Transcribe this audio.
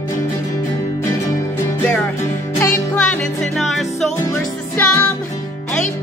There are 8 planets in our solar system. 8.